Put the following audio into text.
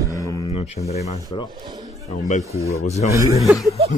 Non ci andrei mai, però ha un bel culo, possiamo dire.